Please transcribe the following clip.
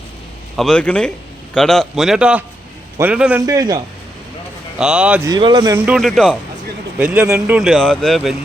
അപ്പോൾ ഇതൊക്കെയാണ് കട. മോനേട്ടാ, മോനേട്ടാ നെണ്ട് കഴിഞ്ഞാ? ആ ജീവുള്ള നെണ്ടുണ്ട് കേട്ടോ, വലിയ നെണ്ടുണ്ട്. അതെ, വലിയ.